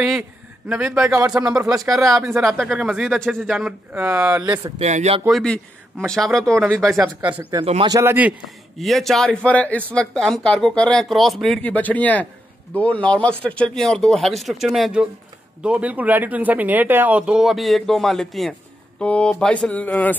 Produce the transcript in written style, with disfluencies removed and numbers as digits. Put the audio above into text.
ही नवीद भाई का WhatsApp number flush कर रहा है, आप इनसे रब्ता करके मजीद अच्छे से जानवर ले सकते हैं या कोई भी मशावरत हो नवीद भाई से आप कर सकते हैं। तो माशाल्लाह जी ये 4 हिफर है इस वक्त हम कार्गो कर रहे हैं। क्रॉस ब्रीड की बछड़ियाँ हैं, 2 नॉर्मल स्ट्रक्चर की हैं और 2 हैवी स्ट्रक्चर में हैं, जो 2 बिल्कुल ready to inseminate हैं और 2 अभी 1-2 माह लेती हैं। तो भाई से।